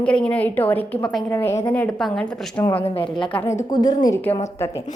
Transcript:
ഇങ്ങനെ ഇട്ട് ഉരയ്ക്കുമ്പോൾ ഭയങ്കര വേദന എടുപ്പ് അങ്ങനത്തെ പ്രശ്നങ്ങളൊന്നും വരില്ല. കാരണം ഇത് കുതിർന്നിരിക്കുക മൊത്തത്തിൽ.